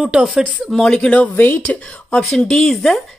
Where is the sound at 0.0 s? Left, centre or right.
Centre.